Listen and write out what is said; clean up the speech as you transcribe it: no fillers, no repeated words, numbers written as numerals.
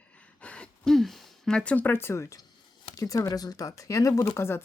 Над цим працюють. Кінцевий результат. Я не буду казати.